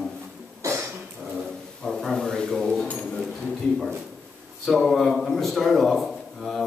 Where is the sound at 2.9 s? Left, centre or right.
Centre.